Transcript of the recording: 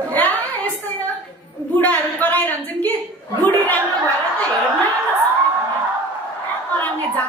ए यस्तै हो, बुढाहरू कराइरहन्छन् कि बुढी राम्रो भएर त हेर्नै नसक्ने भनेर। कराउने जात।